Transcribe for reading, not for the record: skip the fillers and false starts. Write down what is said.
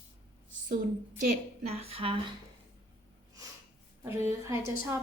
07 นะคะ หรือใครจะชอบ